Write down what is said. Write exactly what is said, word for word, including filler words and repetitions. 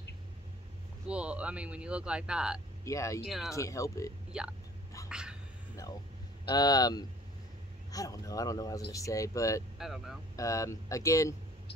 Well, I mean, when you look like that. Yeah, you, You know. can't help it. Yeah. No. Um, I don't know. I don't know what I was gonna say, but I don't know. Um, again,